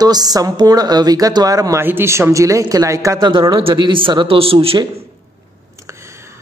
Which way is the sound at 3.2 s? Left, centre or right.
Right.